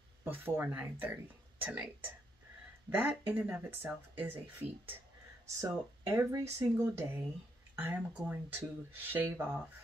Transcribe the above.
before 9:30 tonight. That in and of itself is a feat. So every single day, I am going to shave off.